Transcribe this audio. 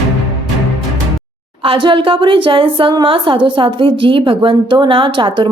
આજે અલકાપુરી જૈન સંઘમાં સાધુ સાધ્વીજી ભગવંતોના ચાતુર્માસ.